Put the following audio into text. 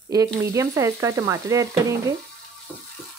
एक medium size का टमाटर ऐड करेंगे।